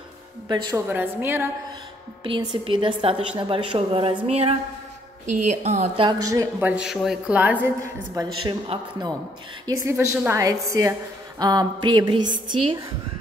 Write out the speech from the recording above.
Большого размера, в принципе, достаточно большого размера. И также большой closet с большим окном. Если вы желаете приобрести